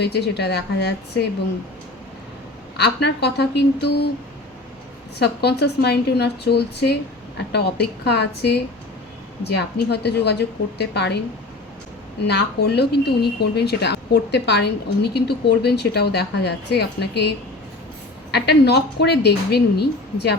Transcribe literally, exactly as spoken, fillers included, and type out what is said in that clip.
হয়েছে সেটা দেখা যাচ্ছে এবং আপনার কথা কিন্তু সাবকনসিয়াস মাইন্ডে ওনার চলছে, একটা অপেক্ষা আছে যে আপনি হয়তো যোগাযোগ করতে পারেন, না করলেও কিন্তু উনি করবেন, সেটা করতে পারেন, উনি কিন্তু করবেন সেটাও দেখা যাচ্ছে। আপনাকে একটা নক করে দেখবেন উনি যে।